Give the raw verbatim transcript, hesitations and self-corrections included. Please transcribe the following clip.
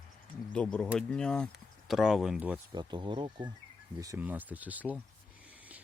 Доброго дня, травень двадцять п'ятого року, вісімнадцяте число.